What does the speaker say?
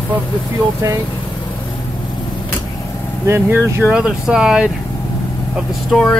Of the fuel tank. Then here's your other side of the storage.